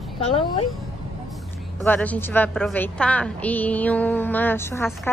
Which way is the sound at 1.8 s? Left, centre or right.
Centre.